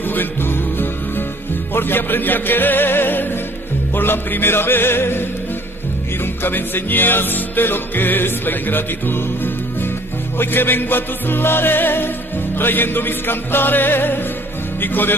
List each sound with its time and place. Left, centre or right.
0.0 s music: left
6.2 s music: left